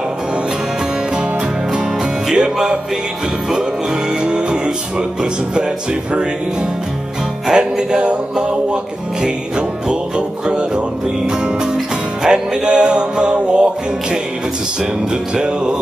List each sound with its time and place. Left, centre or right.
2.3 s music: right
4.2 s music: right
7.5 s music: right
15.3 s music: right